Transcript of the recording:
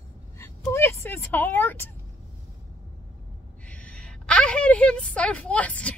Bless his heart. I had him so flustered.